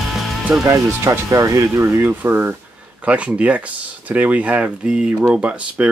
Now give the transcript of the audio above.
What's up guys, it's Chachi Power here to do a review for CollectionDX. Today we have the Robot